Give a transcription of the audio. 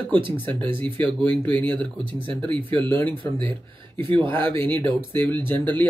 Coaching centers, if you are going to any other coaching center, if you are learning from there, if you have any doubts, they will generally